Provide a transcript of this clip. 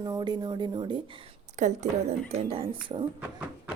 ನೋಡಿ ನೋಡಿ ನೋಡಿ ಕಲ್ತಿರೋದಂತೆ ಡ್ಯಾನ್ಸು.